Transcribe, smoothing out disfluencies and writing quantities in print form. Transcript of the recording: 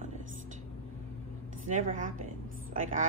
Honest. This never happens. Like,